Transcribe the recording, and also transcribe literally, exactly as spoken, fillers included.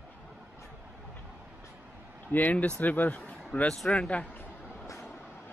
ये Indus river restaurant है।